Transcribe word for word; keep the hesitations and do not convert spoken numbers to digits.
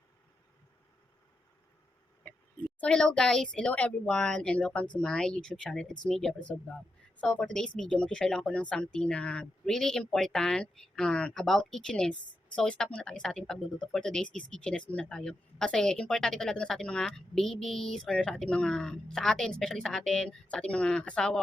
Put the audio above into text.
So hello guys, hello everyone, and welcome to my YouTube channel. It's me, Jefferson Vlog. So for today's video, mag-share lang ako ng something na really important um, about itchiness. So stop muna tayo sa ating pagluluto. For today's is itchiness muna tayo. Kasi importante ito lalo na sa ating mga babies or sa ating mga, sa atin, especially sa atin, sa ating mga asawa.